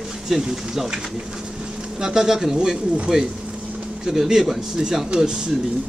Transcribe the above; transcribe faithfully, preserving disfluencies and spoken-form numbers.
建筑执照里面。那大家可能会误会这个列管事项二四零。